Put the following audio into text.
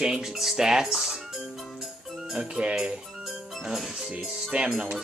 Change its stats. Okay, let me see. Stamina was